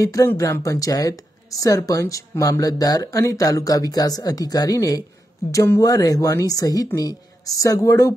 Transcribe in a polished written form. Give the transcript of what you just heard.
નેત્રંગ ગ્રામ પંચાયત, સરપંચ, મામલતદાર અને તાલુકા વિકાસ અધિકારીને જમવા રહેવાની સહિતની સગવડો.